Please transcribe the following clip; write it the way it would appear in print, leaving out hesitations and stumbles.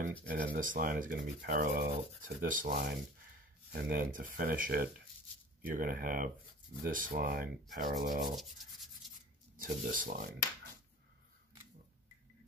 And then this line is going to be parallel to this line. And then to finish it, you're going to have this line parallel to this line.